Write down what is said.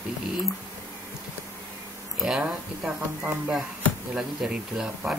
Ya, kita akan tambah nilainya dari 8.